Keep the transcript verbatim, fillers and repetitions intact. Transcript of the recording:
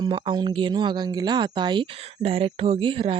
ಅವ್ನಿಗೇನೂ ಆಗಂಗಿಲ್ಲ. ಆ ತಾಯಿ ಡೈರೆಕ್ಟ್ ಹೋಗಿ.